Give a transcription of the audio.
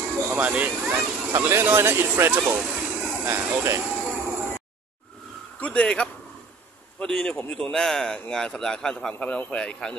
ประมาณนี้นะศัพท์เล็กๆน้อยๆนะ inflatable โอเค Good day ครับ พอดีเนี่ยผมอยู่ตรงหน้างานสัปดาห์ข้ามสะพานข้ามแม่น้ำแควอีกครั้งหนึ่ง.